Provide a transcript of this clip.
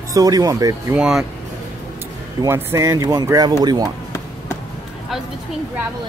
So what do you want, babe? You want sand? You want gravel? What do you want? I was between gravel.